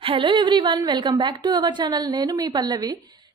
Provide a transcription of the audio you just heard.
Hello everyone, welcome back to our channel. నేను మీ పల్లవి.